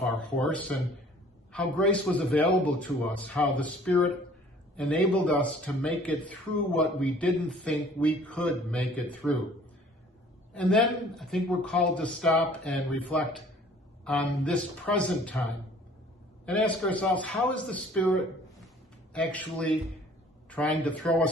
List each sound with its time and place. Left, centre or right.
0.0 s a man's voice: centre
10.5 s a man's voice: centre
16.4 s a man's voice: centre